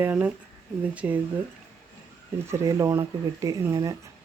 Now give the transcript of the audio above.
ആണ് ഇത് ചെയ്ത് ഒരു ചെറിയ ലോണൊക്കെ കിട്ടി അങ്ങനെ.